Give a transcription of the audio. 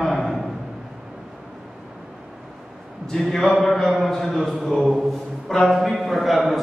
જે કેવા પ્રકારનો છે દોસ્તો? પ્રાથમિક પ્રકારનો.